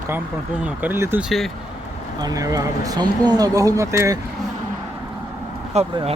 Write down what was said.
કામ પણ પૂર્ણ કરી લીધું છે અને હવે આપણે સંપૂર્ણ બહુમતે આપણે.